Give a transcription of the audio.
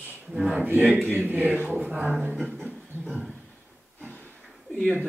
Na wieki wieków. Amen.